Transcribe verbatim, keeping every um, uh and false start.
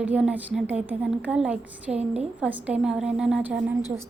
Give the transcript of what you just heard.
Video నచ్చినట్టయితే కనుక like చేయండి. ఫస్ట్ టైం ఎవరైనా నా ఛానల్ చూస్తే.